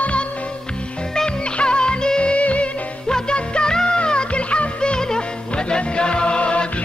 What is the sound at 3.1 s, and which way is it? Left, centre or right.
Music, left.